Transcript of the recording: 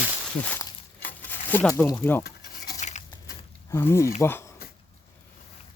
นี่ ขุดลัดเบิ่งบ่พี่น้อง หามีอีกบ่